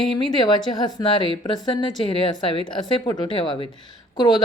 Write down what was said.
नेहमी देवाचे हसणारे प्रसन्न चेहरे असावेत असे फोटो ठेवावेत. क्रोध.